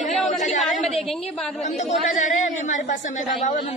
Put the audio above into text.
बाद में देखेंगे, बाद में। हम तो कोटा जा रहे हैं, अभी हमारे पास समय का अभाव है।